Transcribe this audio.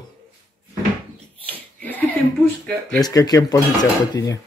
Vezi că te împușcă. Vezi că chem poliția pe tine.